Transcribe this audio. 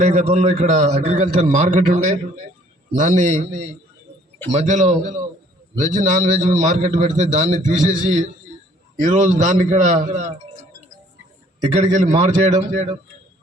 గతంలో ఇక్కడ agriculture market ఉండే, దాన్ని మధ్యలో veg non veg market పెడితే దాన్ని తీసేసి ఈరోజు దాన్ని ఇక్కడికి వెళ్ళి మార్చేయడం.